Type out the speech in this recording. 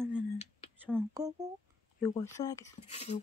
그러면은 전원 끄고 요걸 써야겠어요.